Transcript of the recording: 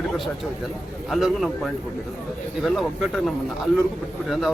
Ambedkar statue ಐತಲ್ಲ, ಅಲ್ಲವರೆಗೂ ನಮ್ಗೆ point ಕೊಟ್ಟಿದ್ರು. ನೀವೆಲ್ಲ ಒಗ್ಗಟ್ಟಾಗಿ ನಮ್ಮನ್ನು ಅಲ್ಲಿವರೆಗೂ ಬಿಟ್ಬಿಟ್ರಿ ಅಂದ್ರೆ.